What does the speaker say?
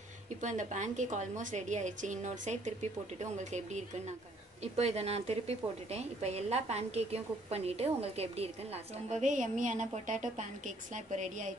இப்போ இந்த pan cake almost ready ஆயிடுச்சு. இன்னொரு சைட் திருப்பி போட்டுட்டு உங்களுக்கு எப்படி இருக்குன்னு நான் இப்போ இதை நான் திருப்பி போட்டுட்டேன். இப்போ எல்லா பேன் கேக்கையும் குக் பண்ணிவிட்டு உங்களுக்கு எப்படி இருக்குன்னு லாஸ்ட். ரொம்பவே எம்மியான பொட்டாட்டோ பேன் கேக்ஸ்லாம் இப்போ ரெடி ஆயிடுச்சு.